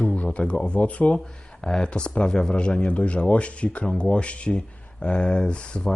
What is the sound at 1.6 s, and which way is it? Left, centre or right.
A man's voice, centre.